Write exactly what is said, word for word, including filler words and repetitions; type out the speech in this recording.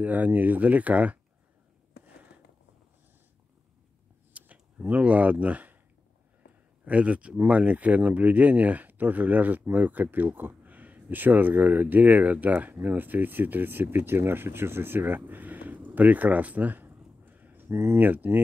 Они издалека. Ну ладно. Это маленькое наблюдение тоже ляжет в мою копилку. Еще раз говорю, деревья, да, минус тридцати-тридцати пяти наши чувствуют себя прекрасно. Нет, не.